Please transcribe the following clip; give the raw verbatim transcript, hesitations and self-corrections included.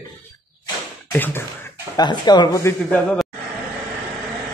আজকে আমার প্রতি একটু।